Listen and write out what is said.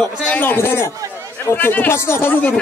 Sai lo de. Okay, nupa sina thazu.